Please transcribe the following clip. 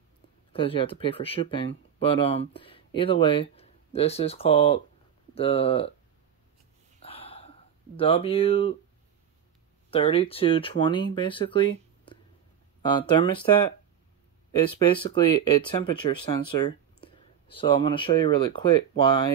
because you have to pay for shipping. But either way, this is called the W3220, basically, thermostat. It's basically a temperature sensor. So I'm going to show you really quick why.